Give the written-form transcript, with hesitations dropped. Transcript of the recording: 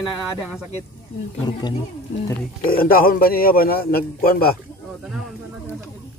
Na ada nga sakit. Organ 3. Kay ang dahon ba niya ba na nagkuan ba? Oh, tanawan sana siya sakit.